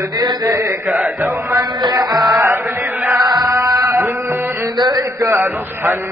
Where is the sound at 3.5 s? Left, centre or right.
Right.